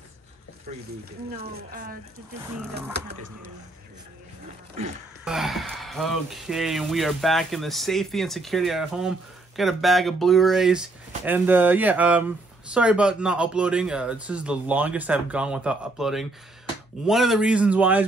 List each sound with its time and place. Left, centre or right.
1.3 s speech: right
5.2 s speech: centre